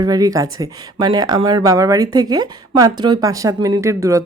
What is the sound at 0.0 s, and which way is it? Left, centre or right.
Speech, centre.